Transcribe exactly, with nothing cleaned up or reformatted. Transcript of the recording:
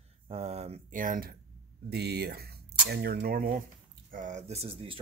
Um, and the and your normal, uh, this is the